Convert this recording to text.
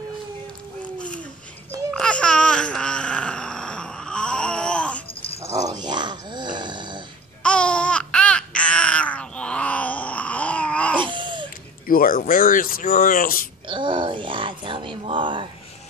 Oh, yeah. You are very serious. Oh, yeah, tell me more.